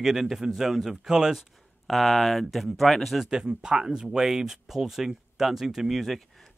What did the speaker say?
In different zones of colors, different brightnesses, different patterns, waves, pulsing, dancing to music.